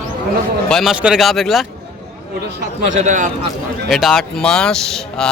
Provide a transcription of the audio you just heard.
কয় মাস করে গাব এগুলা? ওটা 7 মাস, এটা 8 মাস। এটা 8 মাস।